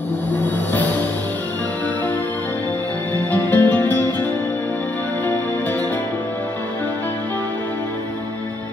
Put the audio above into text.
(no speech)